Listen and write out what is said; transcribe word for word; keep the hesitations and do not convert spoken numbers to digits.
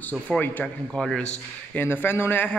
So four ejection collars, and finally I have.